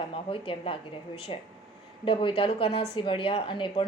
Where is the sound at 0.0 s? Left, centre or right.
Left.